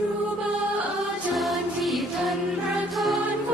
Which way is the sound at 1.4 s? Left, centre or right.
Centre.